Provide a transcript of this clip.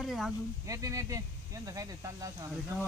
रे अजून. येते न येते, त्यांचं काय ते चाललं असं. अरे.